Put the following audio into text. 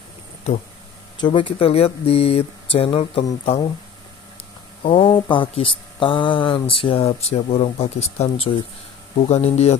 Tuh, coba kita lihat di channel tentang, oh, Pakistan, siap siap, orang Pakistan cuy, bukan India.